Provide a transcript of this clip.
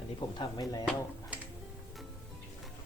อันนี้ผมทำไว้แล้ว